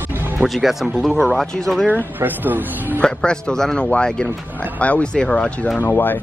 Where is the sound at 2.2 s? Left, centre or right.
Right.